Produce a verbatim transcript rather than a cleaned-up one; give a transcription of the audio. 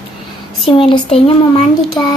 Si Wednesday-nya mau mandi, guys.